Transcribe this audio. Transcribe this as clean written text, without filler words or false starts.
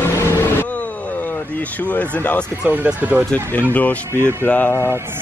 Oh, die Schuhe sind ausgezogen, das bedeutet Indoor-Spielplatz.